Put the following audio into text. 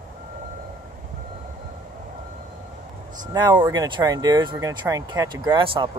So now what we're going to try and do is we're going to try and catch a grasshopper.